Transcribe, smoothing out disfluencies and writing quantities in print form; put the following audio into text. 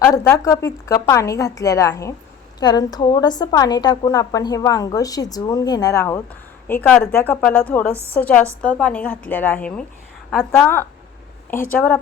अर्धा कप इतकं पाणी घातलेलं आहे, कारण थोडंसं पाणी टाकून आपण हे वांगं शिजवून घेणार आहोत. एक अर्ध्या कपाला थोडंसं जास्त पाणी घातलेलं आहे मी. आता ह्याच्यावर.